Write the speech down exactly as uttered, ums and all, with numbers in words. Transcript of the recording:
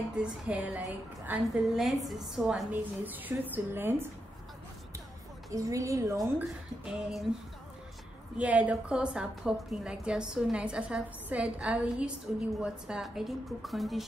This hair, like, and the length is so amazing. It's true to length. It's really long, and yeah, the curls are popping, like they are so nice. As I've said, I used only water. I didn't put conditioner.